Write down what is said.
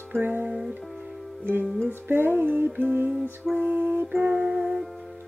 Bread is baby's wee bed.